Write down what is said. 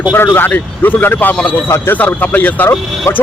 Coconut కానీ జ్యూసులు కానీ మనకు చేస్తారు, సప్లై చేస్తారు.